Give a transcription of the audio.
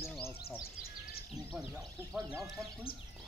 आओ खाओ, ऊपर जाओ, ऊपर जाओ सब कोई।